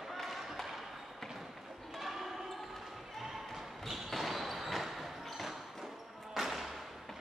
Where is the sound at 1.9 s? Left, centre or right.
Centre.